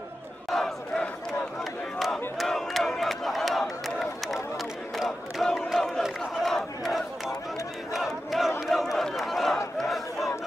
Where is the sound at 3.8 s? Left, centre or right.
Centre.